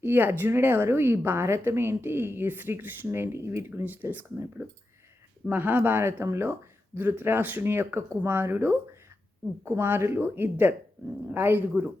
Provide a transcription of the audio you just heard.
ఈ అర్జునుడు ఎవరు, ఈ భారతం ఏంటి, ఈ శ్రీకృష్ణుడు ఏంటి, వీటి గురించి తెలుసుకుందాం. ఇప్పుడు మహాభారతంలో ధృతరాష్ట్రుని యొక్క కుమారులు ఇద్దరు, ఐదుగురు.